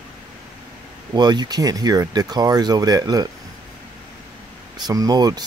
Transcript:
Well, you can't hear. The car is over there. Look. Some more.